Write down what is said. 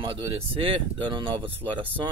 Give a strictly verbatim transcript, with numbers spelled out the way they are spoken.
Amadurecer, dando novas florações.